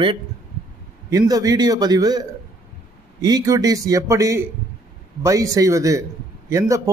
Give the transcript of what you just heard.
இந்த வீடியோ பதிவு ஈக்விட்டிஸ் எப்படி பை செய்வது, எந்த.